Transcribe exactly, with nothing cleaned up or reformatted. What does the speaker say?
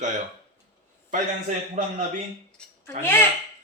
까요? 빨간색 호랑나비? 아니. 아니면